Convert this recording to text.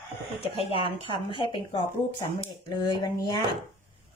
พี่จะพยายามทำให้เป็นกรอบรูปสำเร็จเลยวันนี้